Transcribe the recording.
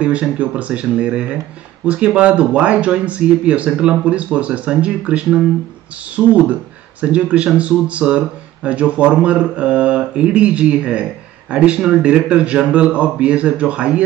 Motivation के ऊपर session ले रहे हैं। उसके बाद why join CAPF, Central Armed Police Force है, संजीव कृष्णन सूद सर, जो फॉर्मर ADG है, Additional Director General of BSF, जो हाईएस्ट।